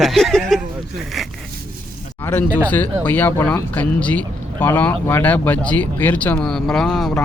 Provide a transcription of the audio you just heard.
Orange juice, கொய்யாப்பழம், கஞ்சி, பழம், வடை, பஜ்ஜி, பேரிச்சம்பழம், அப்புறம்.